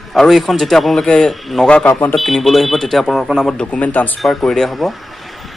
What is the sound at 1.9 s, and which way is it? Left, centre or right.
Speech, left.